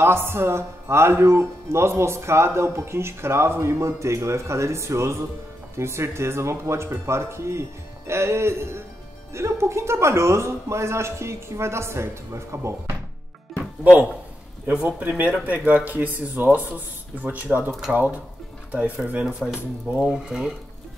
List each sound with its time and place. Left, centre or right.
0.0 s speech: right
13.6 s music: right
14.7 s speech: right
19.2 s speech: centre